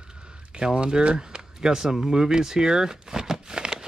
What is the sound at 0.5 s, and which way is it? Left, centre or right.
Speech, right.